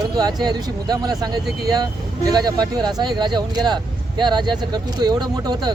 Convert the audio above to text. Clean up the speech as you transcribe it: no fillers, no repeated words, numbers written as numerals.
परंतु आजच्या या दिवशी मुद्दा मला सांगायचं की या जगाच्या पाठीवर असा एक राजा होऊन गेला, त्या राजाचं कर्तृत्व एवढं मोठं होतं.